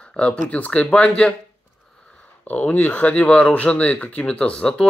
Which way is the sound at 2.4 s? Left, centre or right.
Left.